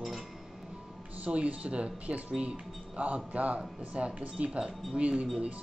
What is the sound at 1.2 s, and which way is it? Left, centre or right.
A man's voice, right.